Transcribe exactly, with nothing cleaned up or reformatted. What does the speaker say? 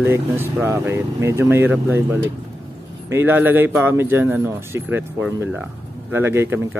Ng sprocket. Medyo mahirap lang ibalik. May ilalagay pa kami dyan, ano, secret formula. Lalagay kami.